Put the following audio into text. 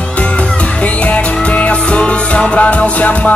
Quem é que tem a solução pra não se amar?